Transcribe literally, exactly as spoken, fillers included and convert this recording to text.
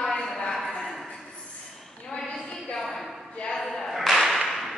In the back end. You know what? Just keep going. Jazz it up.